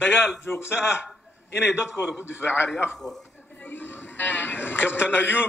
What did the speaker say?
Dagaal joogto ah inay dadkooda ku difaacaan iyo afkooda. Kabtan Ayuub.